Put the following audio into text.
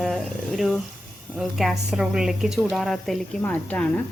ഒരു കാസറോളിലേക്ക് ചൂടാറാത്തതിലേക്ക് മാറ്റാണ്.